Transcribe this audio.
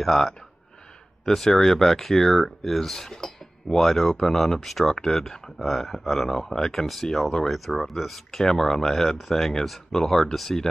Hot. This area back here is wide open, unobstructed. I don't know. I can see all the way through it. This camera on my head thing is a little hard to see.